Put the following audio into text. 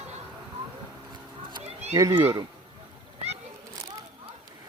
Geliyorum.